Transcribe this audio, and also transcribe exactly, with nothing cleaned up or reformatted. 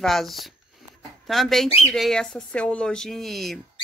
Vaso. Também tirei essa Coelogyne.